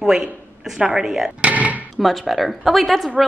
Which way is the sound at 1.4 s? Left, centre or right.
Right.